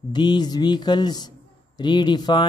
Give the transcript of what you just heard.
These vehicles redefine.